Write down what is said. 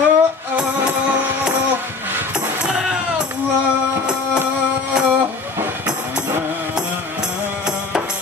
Oh, oh, oh, oh.